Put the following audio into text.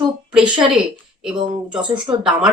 প্রেসারে এবং যথেষ্ট।